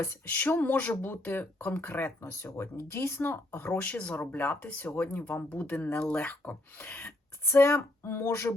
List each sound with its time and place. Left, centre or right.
0.3 s speech: left
2.3 s speech: left
3.8 s speech: left
7.4 s speech: left